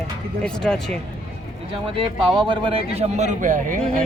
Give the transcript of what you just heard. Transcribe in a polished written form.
एक्स्ट्राची? त्याच्यामध्ये पावा बरोबर आहे ती 100 रुपये आहे.